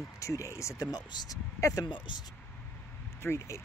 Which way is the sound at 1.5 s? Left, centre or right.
Left.